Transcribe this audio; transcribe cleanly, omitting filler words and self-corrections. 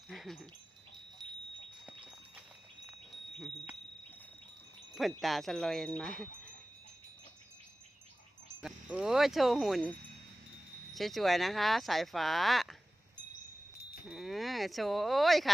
เพิ่นตาสลอยมา โอ้ยโชว์หุ่น สวยๆนะคะ สายฟ้า โชว์โอ้ยขา